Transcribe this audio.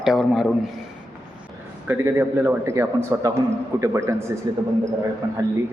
त्यावर मारून. कधी कधी आपल्याला वाटतं की आपण स्वतःहून कुठे बटन्स दिसले तर बंद करावे, पण हल्ली.